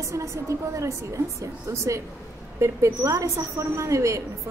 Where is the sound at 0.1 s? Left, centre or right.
Right.